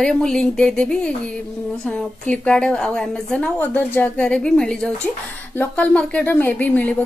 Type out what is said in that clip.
ମୁଁ ଲିଙ୍କ ଦେଇଦେବି। ଫ୍ଲିପକାର୍ଟ ଆଉ ଆମାଜନ ଆଉ ଅଦର ଜାଗାରେ ବି ମିଳିଯାଉଛି, ଲୋକାଲ ମାର୍କେଟରେ ମେ ବି ମିଳିବ।